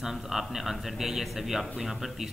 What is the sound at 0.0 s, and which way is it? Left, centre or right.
A man's voice, centre.